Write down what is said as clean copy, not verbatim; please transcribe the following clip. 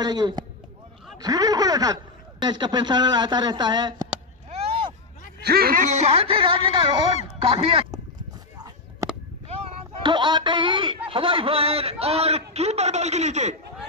जी बिल्कुल sir, match का प्रसारण आता रहता है। जी एक चांस है राजनगर और काफी तो आते ही हवाई फायर और कीपर बॉल के नीचे।